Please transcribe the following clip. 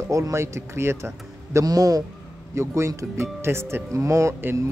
Almighty Creator, the more you're going to be tested more and